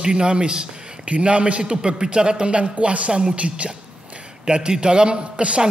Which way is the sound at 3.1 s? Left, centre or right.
Centre.